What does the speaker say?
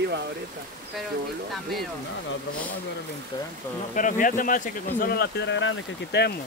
Ahorita. Pero sí está mero. No, nosotros vamos a hacer el intento. No, pero fíjate, Mache, que con solo la piedra grande que quitemos.